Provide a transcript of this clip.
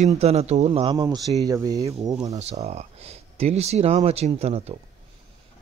చింతనతో నామము సేయవే ఓ మనసా. తెలిసి రామచింతనతో.